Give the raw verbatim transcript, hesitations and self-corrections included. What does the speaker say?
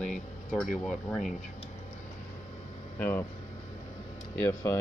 The thirty watt range. Now, if I